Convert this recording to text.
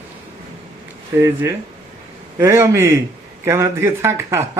এই যে, এই আমি ক্যামেরার দিকে থাকা।